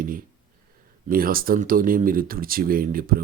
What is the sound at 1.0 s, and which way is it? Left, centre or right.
Speech, right.